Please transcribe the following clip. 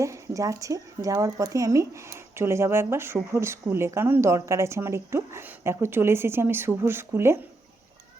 যাচ্ছি, যাওয়ার পথে আমি চলে যাব একবার শুভর স্কুলে, কারণ দরকার আছে আমার একটু। দেখো চলে এসেছি আমি শুভর স্কুলে।